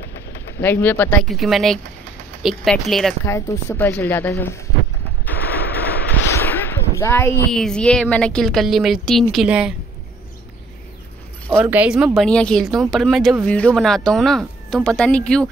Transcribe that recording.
Guys मुझे पता है क्योंकि मैंने एक पेट ले रखा है तो उससे पता चल जाता है सब। गाइस ये मैंने किल कर ली, मेरे 3 किल हैं। और गाइस मैं बढ़िया खेलता हूँ, पर मैं जब वीडियो बनाता हूँ ना तो पता नहीं क्यों।